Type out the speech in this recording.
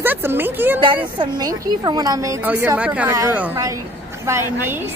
Is that some minky in there? That is some minky from when I made some stuff for my niece.